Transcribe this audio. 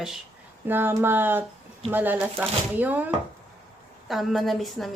Na malalasahan mo yung manamis-namis.